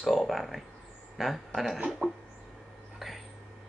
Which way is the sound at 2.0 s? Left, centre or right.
Right.